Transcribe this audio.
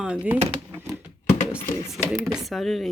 Mavi göstereyim size. Bir de sarı renk.